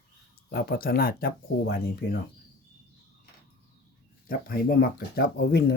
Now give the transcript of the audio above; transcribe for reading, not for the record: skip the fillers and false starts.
ลาวพัฒนาจับคู่บาดนี้พี่น้อง จับให้บ่มักก็จับเอาวิน